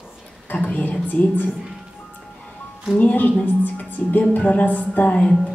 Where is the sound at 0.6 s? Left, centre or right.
Left.